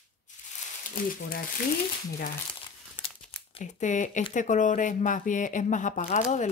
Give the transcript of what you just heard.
Y por aquí, mirad, este color es más apagado de